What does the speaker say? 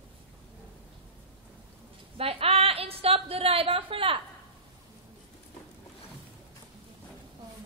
Bij A instap de rijbaan verlaten.